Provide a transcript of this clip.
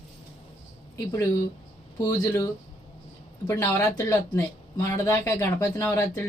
ఇప్పుడు పూజలు, ఇప్పుడు నవరాత్రులు వస్తున్నాయి. మొన్నటిదాకా గణపతి నవరాత్రులు.